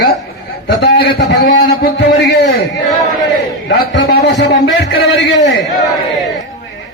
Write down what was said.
ತಥಾಗತ ಭಗವಾನ ಬುದ್ಧವರಿಗೆ, doctor Baba Saheb Ambedkar ಅವರಿಗೆ.